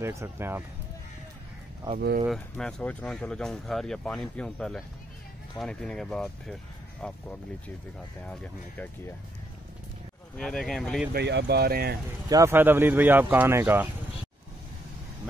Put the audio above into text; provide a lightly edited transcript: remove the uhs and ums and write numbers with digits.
देख सकते हैं आप। अब मैं सोच रहा हूँ चलो जाऊँ घर या पानी पीऊँ पहले, पानी पीने के बाद फिर आपको अगली चीज़ दिखाते हैं आगे हमने क्या किया है। ये देखें वलीद भाई अब आ रहे हैं। क्या फ़ायदा वलीद भाई आपका आने का?